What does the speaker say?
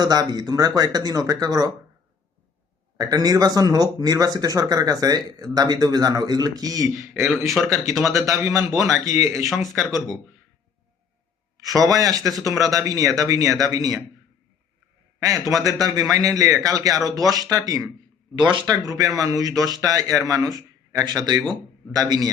দাবি, তোমরা কয়েকটা দিন অপেক্ষা করো, একটা নির্বাচন হোক, নির্বাচিত সরকারের কাছে দাবি দাবি জানাও। এগুলো কি সরকার কি তোমাদের দাবি মানবো নাকি সংস্কার করব? সবাই আসতেছে তোমরা দাবি নিয়ে, দাবি নিয়ে, দাবি নিয়ে। হ্যাঁ, তোমাদের দাবি মাইনে নিলে কালকে আরো 10টা টিম, 10টা গ্রুপের মানুষ, 10টা এর মানুষ একসাথে হইব দাবি নিয়ে।